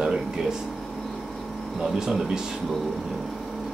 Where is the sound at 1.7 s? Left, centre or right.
Centre.